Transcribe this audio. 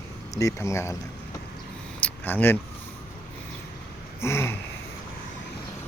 รีบทำงาน หาเงิน